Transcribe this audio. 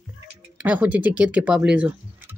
А хоть этикетки поблизу.